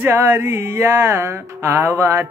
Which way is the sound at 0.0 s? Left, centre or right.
Right.